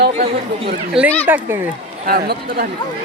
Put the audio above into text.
Link टाकतो मी. हा, मग तर झाली.